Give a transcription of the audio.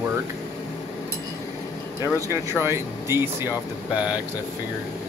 Work. Now we're just gonna try it in DC off the bat because I figured